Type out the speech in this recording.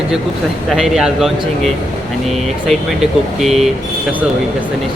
म्हणजे खूप सारी तयारी, आज लॉन्चिंग आहे आणि एक्साइटमेंट आहे खूप की कसं होईल, कसं नाही.